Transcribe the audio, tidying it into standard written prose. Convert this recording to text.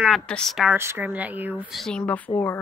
Not the Starscream that you've seen before.